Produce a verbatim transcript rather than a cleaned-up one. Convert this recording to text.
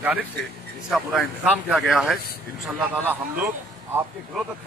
जानिब से इसका पूरा इंतजाम किया गया है। इंशाअल्लाह ताला हम लोग आपके घरों तक।